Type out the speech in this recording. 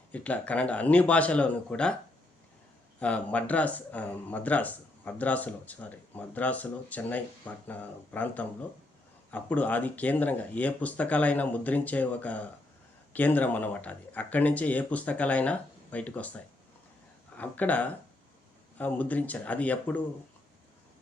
ఇట్లా కన్నడ అన్ని భాషలోనూ కూడా మద్రాసులో చెన్నై పట్నా ప్రాంతంలో అప్పుడు అది కేంద్రంగా ఏ పుస్తకాలైనా ముద్రించే ఒక కేంద్రం అన్నమాట అది. అక్కడి నుంచి ఏ పుస్తకాలైనా బయటకు వస్తాయి. అక్కడ ముద్రించారు. అది ఎప్పుడు?